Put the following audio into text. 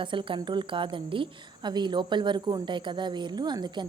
అసలు కంట్రోల్ కాదండి. అవి లోపల వరకు ఉంటాయి కదా వేర్లు, అందుకే.